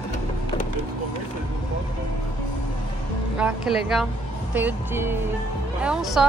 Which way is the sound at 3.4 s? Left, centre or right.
Centre.